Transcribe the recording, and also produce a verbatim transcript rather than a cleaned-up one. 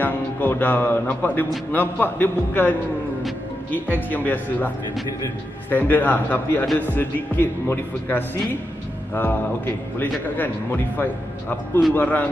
Yang kau dah nampak dia, nampak dia bukan E X yang biasa lah. Standard lah, tapi ada sedikit modifikasi. Uh, okey, boleh cakap kan modified apa barang.